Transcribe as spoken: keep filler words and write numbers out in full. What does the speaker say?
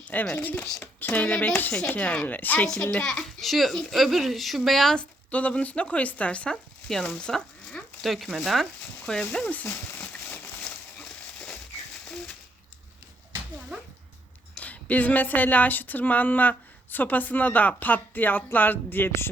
Evet. Kelebek, Kelebek şekerli, Ay, şekilli. şeker. Şu öbür şu beyaz dolabın üstüne koy istersen yanımıza. Dökmeden koyabilir misin? Koyalım. Biz mesela şu tırmanma sopasına da pat diye atlar diye düşündük.